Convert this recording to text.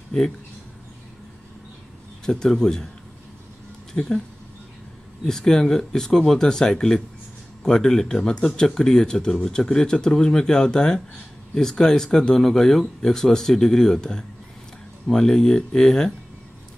एक चतुर्भुज है, ठीक है। इसके अंग इसको बोलते हैं साइक्लिक क्वाड्रिलेटरल, मतलब चक्रीय चतुर्भुज। चक्रीय चतुर्भुज में क्या होता है, इसका इसका दोनों का योग 180 डिग्री होता है। मान लीजिए ये ए है।